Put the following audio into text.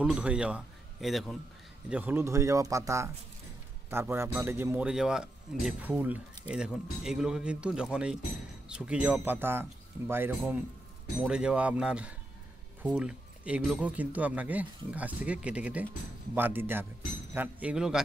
হলুদ হয়ে যাওয়া, এই দেখুন, এই যে হলুদ হয়ে যাওয়া পাতা, তারপরে আপনার এই যে মরে যাওয়া যে ফুল, এই দেখুন, এগুলোকে কিন্তু যখন এই শুকিয়ে যাওয়া পাতা বা এরকম মরে যাওয়া আপনার ফুল, এগুলোকেও কিন্তু আপনাকে গাছ থেকে কেটে কেটে বাদ দিতে হবে, কারণ এগুলো গাছ।